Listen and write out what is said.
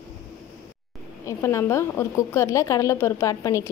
இப்போ நம்ம ஒரு குக்கரில் கடலைப்பருப்பு ஆட் பண்ணிக்கலாம்.